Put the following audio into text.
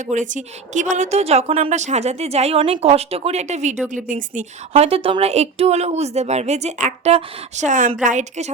করেছি। কি বলতো, যখন আমরা সাজাতে যাই অনেক কষ্ট করে একটা ভিডিও ক্লিপিংস নিই, হয়তো তোমরা একটু হলেও বুঝতে পারবে যে একটা ব্রাইডকে।